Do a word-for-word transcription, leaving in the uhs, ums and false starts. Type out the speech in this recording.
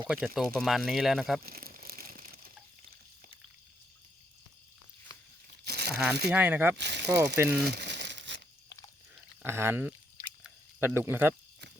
ก็จะโตประมาณนี้แล้วนะครับ อาหารที่ให้นะครับ ก็เป็น อาหาร ปลาดุกนะครับ